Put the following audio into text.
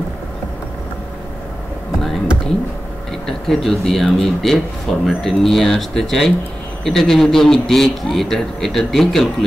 19। এটাকে যদি আমি ডেট ফরম্যাটে নিয়ে আসতে চাই, এটাকে যদি আমি ডে কি, এটা ডে ক্যালকুলেশন।